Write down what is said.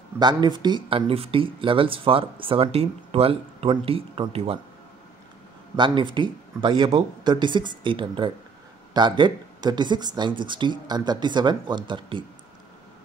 Bank Nifty and Nifty levels for 17/12/2021. Bank Nifty buy above 36,800, target 36,960 and 37,130.